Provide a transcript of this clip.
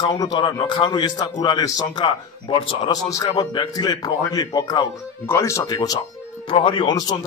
तर नखानु यस्ता कुराले शंका बढ्छ र शंकास्पद व्यक्तिलाई प्रहरीले पक्राउ गरिसकेको छ। प्रहरी अनुसन्धान।